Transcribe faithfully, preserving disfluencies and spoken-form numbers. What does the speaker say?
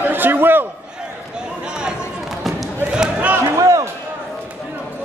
She will. She will.